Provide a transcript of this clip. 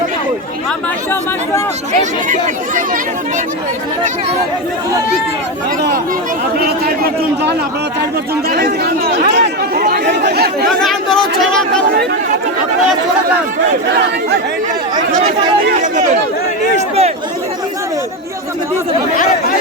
আপনারা চার পাঁচজন যান, আপনারা চার পাঁচজন যান। আন্দোলন চলাকালীন আপনারা চলে যান।